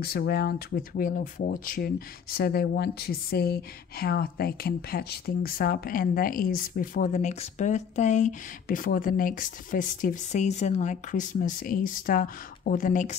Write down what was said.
Around with Wheel of Fortune. So they want to see how they can patch things up, and that is before the next birthday, before the next festive season like Christmas, Easter, or the next